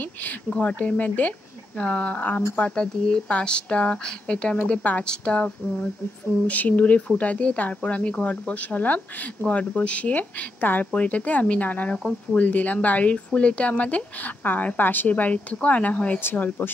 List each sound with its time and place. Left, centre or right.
0.0 s speech: left
5.0 s speech: centre
12.0 s speech: centre
12.4 s speech: left
16.2 s speech: left